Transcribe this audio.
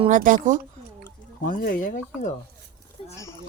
তোমরা দেখো। এই জায়গায় ছিল।